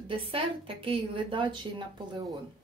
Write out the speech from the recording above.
Десерт такий ледачий Наполеон.